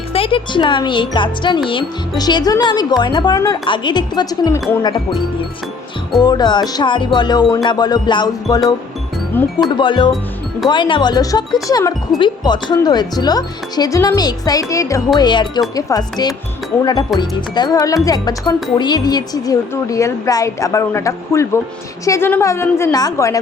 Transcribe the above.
Excited ছিলাম আমি এই কাজটা নিয়ে, তো সেজন্য আমি গয়না পরানোর আগেই দেখতে পাচ্ছ এখানে আমি ওড়নাটা পরিয়ে দিয়েছি। ওর শাড়ি বলো, ওড়না বলো, ব্লাউজ বলো, মুকুট বলো, গয়না বলো, সব কিছুই আমার খুবই পছন্দ হয়েছিল। সেজন্য আমি এক্সাইটেড হয়ে আর কি ওকে ফার্স্টে ওড়নাটা পরিয়ে দিয়েছি। তাই ভাবলাম যে একবার যখন পরিয়ে দিয়েছি, যেহেতু রিয়েল ব্রাইড, আবার ওড়নাটা খুলবো, সেই জন্য ভাবলাম যে না, গয়না।